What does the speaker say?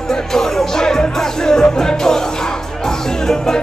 For the waiters, I should've paid for the I should've paid.